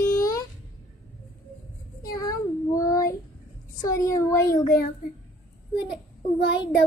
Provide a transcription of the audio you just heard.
यहाँ Y, sorry Y हो गया यहाँ पे, Y।